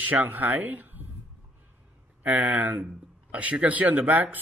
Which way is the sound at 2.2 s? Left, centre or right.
Right.